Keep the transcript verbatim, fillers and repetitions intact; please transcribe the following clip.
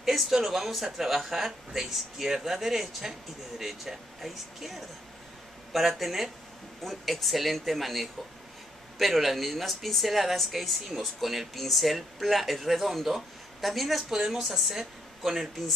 Esto lo vamos a trabajar de izquierda a derecha y de derecha a izquierda para tener un excelente manejo. Pero las mismas pinceladas que hicimos con el pincel el redondo, también las podemos hacer con el pincel.